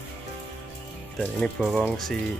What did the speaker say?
Dan ini bokong si